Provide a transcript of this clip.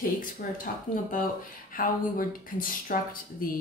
Takes, we're talking about how we would construct the